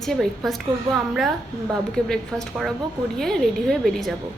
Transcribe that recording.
Breakfast করব আমরা, বাবুকে ব্রেকফাস্ট করাবো, করিয়ে রেডি হয়ে বেরিয়ে যাব।